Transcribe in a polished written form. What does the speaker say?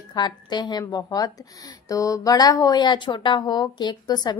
काटते हैं बहुत। तो बड़ा हो या छोटा हो, केक तो सभी।